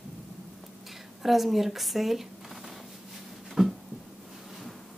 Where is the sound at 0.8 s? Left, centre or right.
Centre.